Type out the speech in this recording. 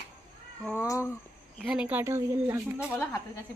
হ্যাঁ, এখানে কাটা হয়ে গেলে সুন্দর বলো হাতের কাছে।